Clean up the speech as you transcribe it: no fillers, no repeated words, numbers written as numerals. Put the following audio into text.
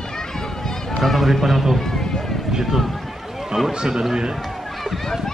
Přátelé, vypadá to, že ta loď se jmenuje.